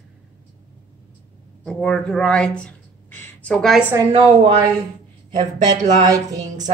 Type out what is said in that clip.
Word right. So guys, I know I have bad lightings.